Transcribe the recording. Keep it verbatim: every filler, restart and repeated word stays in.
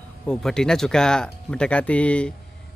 Oh, bodinya juga mendekati.